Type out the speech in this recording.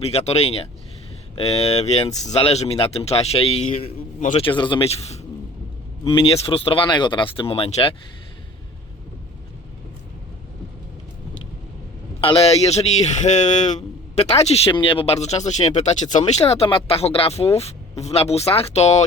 Obligatoryjnie. Więc zależy mi na tym czasie i możecie zrozumieć mnie sfrustrowanego teraz w tym momencie. Ale jeżeli pytacie się mnie, bo bardzo często się mnie pytacie, co myślę na temat tachografów na busach, to